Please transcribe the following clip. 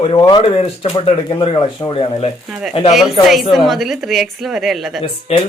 ഒരുപാട് പേര് ഇഷ്ടപ്പെട്ട് എടുക്കുന്ന ഒരു കളക്ഷൻ കൂടിയാണ് അല്ലേ? അതിന്റെ അതർ സൈസ് മുതൽ 3XL വരെ ഉള്ളത്. എൽ.